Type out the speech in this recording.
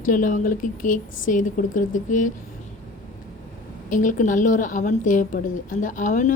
வீட்டில் உள்ளவங்களுக்கு கேக் செய்து கொடுக்குறதுக்கு எங்களுக்கு நல்ல ஒரு அவன் தேவைப்படுது. அந்த அவனை.